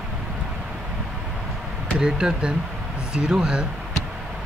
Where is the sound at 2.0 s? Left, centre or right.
Centre.